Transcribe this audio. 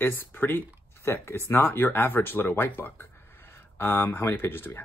is pretty thick. It's not your average little white book. How many pages do we have?